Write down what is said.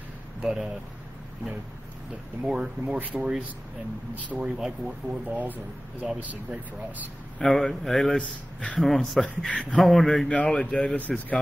But you know, the more stories and the story like Wardlaw's is obviously great for us. Oh, Alis, I want to acknowledge Alis's